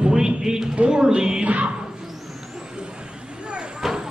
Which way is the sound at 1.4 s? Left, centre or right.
Right.